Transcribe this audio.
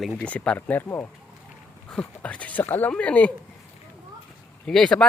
Galing din si partner mo. Artist sa kalam yan eh. Sige, isa pa.